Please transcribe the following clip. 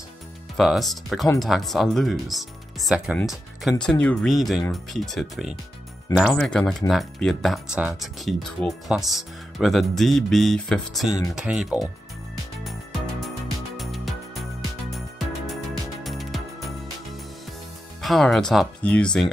First, the contacts are loose. Second, continue reading repeatedly. Now we're gonna connect the adapter to KeyTool Plus with a DB15 cable. Power it up using